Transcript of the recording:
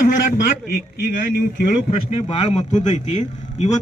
ಹೋರಾಟ ಮಾಡಿ. ಈಗ ನೀವು ಕೇಳೋ ಪ್ರಶ್ನೆ ಭಾಳ ಮತ್ತದೈತಿ ಇವತ್ತು.